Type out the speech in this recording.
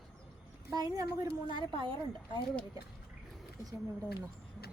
അപ്പം അതിന് നമുക്കൊരു 3-4 പയറുണ്ട്, പയറ് പറിക്കാം. പക്ഷേ ഇവിടെ നിന്നോ.